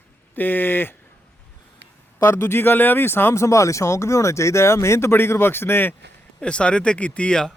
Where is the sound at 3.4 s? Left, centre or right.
Left.